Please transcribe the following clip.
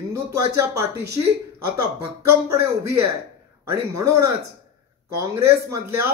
हिंदुत्वाच्या पाठीशी आता भक्कमपणे उभी आहे आणि म्हणूनच काँग्रेसमधल्या.